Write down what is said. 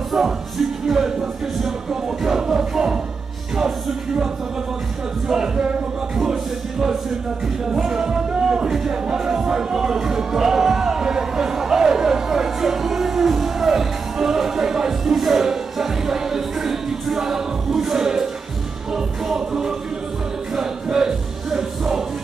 Je suis cruel parce que j'ai encore mon cœur d'enfant. Je crache ce cul à sa revendication. Comme ma poche, j'ai des roches et une lapidation. J'arrive avec le style qui tue à la bouche. Mon front, t'auras plus besoin de. J'ai le son.